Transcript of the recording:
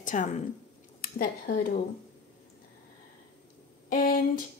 that hurdle. And